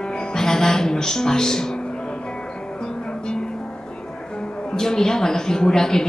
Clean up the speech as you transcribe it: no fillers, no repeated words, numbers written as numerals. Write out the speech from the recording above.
para darnos paso. Yo miraba la figura que